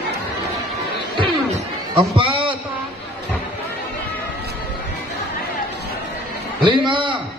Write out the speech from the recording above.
4, 5.